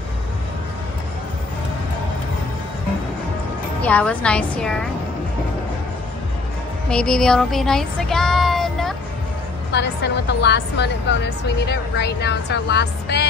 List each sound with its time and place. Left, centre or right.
3.8 s a woman's voice: centre
6.9 s child singing: centre
9.7 s a woman's voice: left